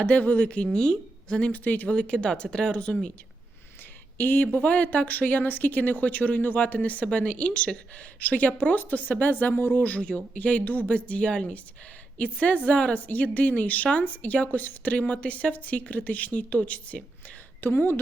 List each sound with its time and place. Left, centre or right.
0.0 s speech: left
1.5 s a woman's voice: left
2.0 s speech: centre
4.2 s a woman's voice: left
17.6 s speech: left